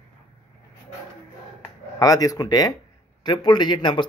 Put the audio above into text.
అలా తీసుకుంటే triple digit numbers.